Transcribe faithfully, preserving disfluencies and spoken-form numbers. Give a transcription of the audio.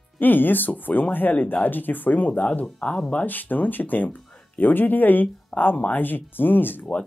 E isso foi uma realidade que foi mudado há bastante tempo. Eu diria aí há mais de quinze ou até